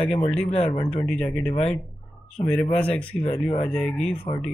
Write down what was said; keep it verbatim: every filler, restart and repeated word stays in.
जाके मल्टीप्लाई और one twenty जाके डिवाइड। सो मेरे पास एक्स की वैल्यू आ जाएगी फोर्टी।